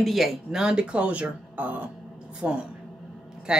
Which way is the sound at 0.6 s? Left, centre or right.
Centre.